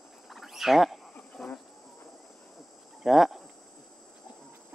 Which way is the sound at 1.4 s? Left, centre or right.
Centre.